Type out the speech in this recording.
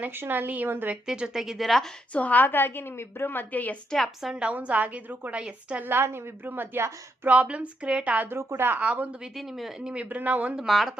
Connection ಅಲ್ಲಿ ಈ ಒಂದು ವ್ಯಕ್ತಿ ಜೊತೆಗಿದ್ದೀರಾ. ಸೊ ಹಾಗಾಗಿ ನಿಮ್ಮಿಬ್ರ ಮಧ್ಯೆ ಎಷ್ಟೇ ups and downs ಆಗಿದ್ರು ಕೂಡ, ಎಷ್ಟೆಲ್ಲ ನಿಮ್ಮಿಬ್ರ ಮಧ್ಯ ಪ್ರಾಬ್ಲಮ್ಸ್ ಕ್ರಿಯೇಟ್ ಆದ್ರೂ ಕೂಡ ಆ ಒಂದು ವಿಧಿ ನಿಮ್ಮಿಬ್ರನ್ನ ಒಂದು ಮಾಡ್ತಾ.